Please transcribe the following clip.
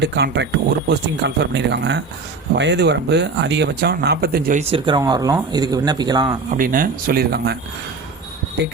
Contract ஒரு posting call for பண்ணியிருக்காங்க. வயது வரம்பு அதிகபட்சம் 45 வயசு இருக்கிறவங்க வரலும் இதுக்கு விண்ணப்பிக்கலாம் அப்படின்னு சொல்லியிருக்காங்க.